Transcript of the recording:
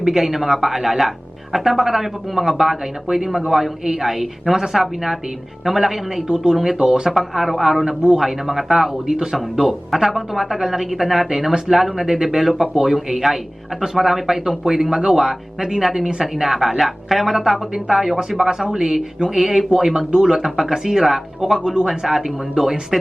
Nagbibigay ng mga paalala. At napakarami pa pong mga bagay na pwedeng magawa yung AI na masasabi natin na malaki ang naitutulong nito sa pang-araw-araw na buhay ng mga tao dito sa mundo. At habang tumatagal, nakikita natin na mas lalong nade-develop pa po yung AI at mas marami pa itong pwedeng magawa na di natin minsan inaakala. Kaya matatakot din tayo kasi baka sa huli, yung AI po ay magdulot ng pagkasira o kaguluhan sa ating mundo instead.